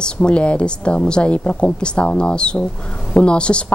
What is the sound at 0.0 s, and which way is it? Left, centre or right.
Speech, left.